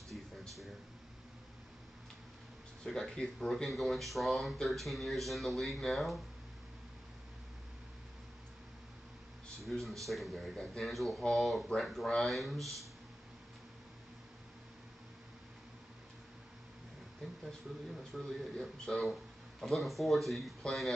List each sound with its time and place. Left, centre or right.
0.1 s a sound: centre
2.8 s speech: centre
9.7 s speech: centre
17.9 s speech: centre